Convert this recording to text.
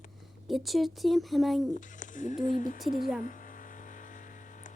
Geçirteyim, hemen videoyu bitireceğim.